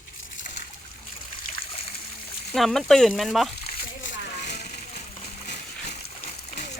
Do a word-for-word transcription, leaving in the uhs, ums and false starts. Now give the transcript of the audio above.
น้ำมันตื่นแมันบ่